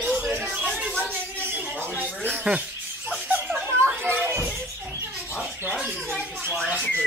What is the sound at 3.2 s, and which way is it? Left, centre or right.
Snicker, right.